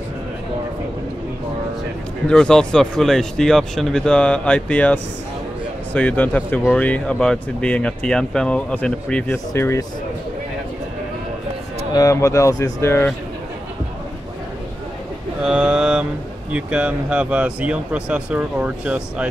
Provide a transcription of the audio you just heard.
There's also a full HD option with the IPS, so you don't have to worry about it being a TN panel as in the previous series. What else is there? You can have a Xeon processor or just i.